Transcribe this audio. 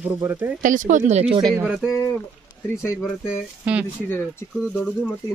ಬರುತ್ತೆ. తెలిసిపోతుందిలే. Three size ಬರುತ್ತೆ, three size ಬರುತ್ತೆ. ಚಿಕ್ಕದು, ದೊಡ್ಡದು ಮತ್ತೆ.